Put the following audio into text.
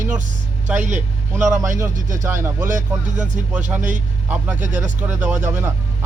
Minors চাইলে ওনারা minors দিতে চায় না, বলে কন্টিনজেন্সির পয়সা নেই, আপনাকে জেরক্স করে দেওয়া যাবে না।